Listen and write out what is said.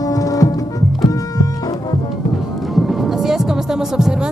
Así es como estamos observando.